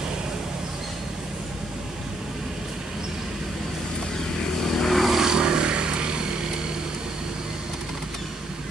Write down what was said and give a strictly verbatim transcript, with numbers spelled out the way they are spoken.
(no speech)